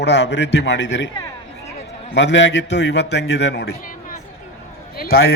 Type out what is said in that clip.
ಕೂಡ ಅಭಿವೃದ್ಧಿ ಮಾಡಿದಿರಿ. ಮೊದಲೇ ಆಗಿತ್ತು, ಇವತ್ತು ಹೆಂಗಿದೆ ನೋಡಿ. ತಾಯಿ.